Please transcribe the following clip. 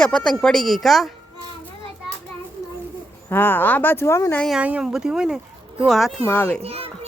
પતંગ પડી ગઈ કા? હા, આ બાજુ આવે ને, અહીંયા અહીંયા બધી હોય ને તો હાથમાં આવે.